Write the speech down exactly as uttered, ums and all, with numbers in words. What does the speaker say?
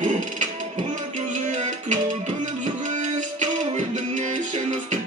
Bo ma kluże jak król, pełne brzuchy i stół. Jeden mniej się.